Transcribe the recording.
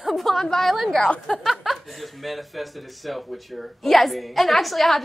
Blonde violin girl. It just manifested itself with your whole being. Yes, and actually I have to